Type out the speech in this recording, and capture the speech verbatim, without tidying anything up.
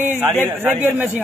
Rapier machine.